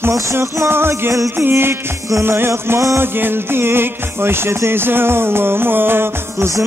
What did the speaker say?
Çakma geldik, kına yakma geldik. Ayşe teyze ağlama, kızın.